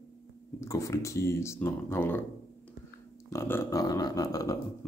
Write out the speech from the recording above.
Go for the keys. No, hold up. Not that, not that.